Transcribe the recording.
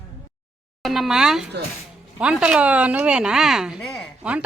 అమ్మా, వంటలు నువ్వేనా? వంట.